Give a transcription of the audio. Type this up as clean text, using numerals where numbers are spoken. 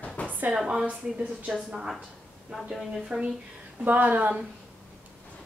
Setup. Honestly, this is just not doing it for me. But.